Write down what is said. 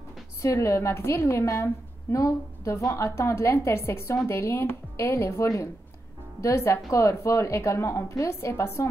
Sur le MACD lui-même, nous devons attendre l'intersection des lignes et les volumes. Deux accords vol également en plus et passons.